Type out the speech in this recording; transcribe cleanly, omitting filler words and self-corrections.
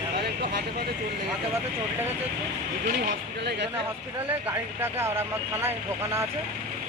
আর একটু হাতে পাতে চোট লেগেছে। হাতে পাতে চোট লেগেছে একটু। দুজনই হসপিটালে গেছে। হসপিটালে গাড়িটাকে আরামবাগ থানায় ঢোকানো আছে।